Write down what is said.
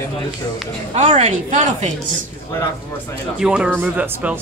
Alrighty, battle phase. You want to remove that spell?